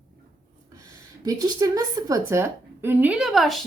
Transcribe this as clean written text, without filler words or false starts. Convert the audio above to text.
Pekiştirme sıfatı ünlüyle başlayan.